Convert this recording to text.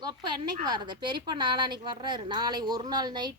அப்ப என்னைக்கு வர்றது? பெரியப்பா நாளான்னைக்கு வர்றாரு. நாளை ஒரு நாள் நைட்.